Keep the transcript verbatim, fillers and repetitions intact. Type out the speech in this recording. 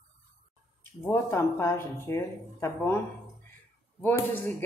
Vou tampar, gente, ele, tá bom? Vou desligar.